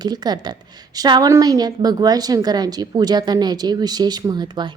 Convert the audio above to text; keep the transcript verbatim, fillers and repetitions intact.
करतात. श्रावण महिन्यात भगवान शंकरांची पूजा करण्याचे विशेष महत्त्व आहे.